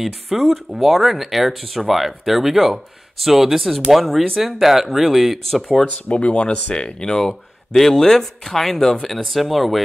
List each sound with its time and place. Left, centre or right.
0.0 s speech: centre
5.9 s speech: left
6.1 s speech: left
7.7 s speech: centre